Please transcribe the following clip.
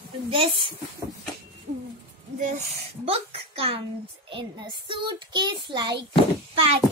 This book comes in a suitcase-like package.